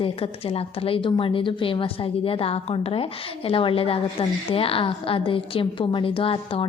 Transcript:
ಕತ್ತಿಗೆಲ್ಲ ಹಾಕ್ತಾರಲ್ಲ, ಇದು ಮಣಿದು ಫೇಮಸ್ ಆಗಿದೆ. ಅದು ಹಾಕೊಂಡ್ರೆ ಎಲ್ಲ ಒಳ್ಳೆಯದಾಗುತ್ತಂತೆ. ಅದು ಕೆಂಪು ಮಣಿದು ಅದು ತೊಗೊಂಡು.